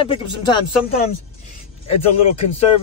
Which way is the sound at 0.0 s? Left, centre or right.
Centre.